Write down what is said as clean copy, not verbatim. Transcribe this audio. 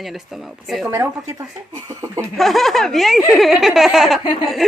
El estómago. ¿Se comerá un poquito así? Bien.